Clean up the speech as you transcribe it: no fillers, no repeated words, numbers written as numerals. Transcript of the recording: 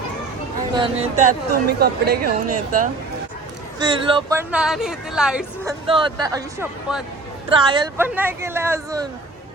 आणि त्यात तुम्ही कपडे घेऊन येता. फिरलो पण नाही आणि इथे लाईट्स बंद होता. आई शपथ, ट्रायल पण नाही केलंय अजून.